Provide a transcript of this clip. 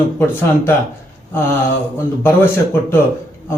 ಕೊಡಿಸೋ ಅಂತ ಒಂದು ಭರವಸೆ ಕೊಟ್ಟು.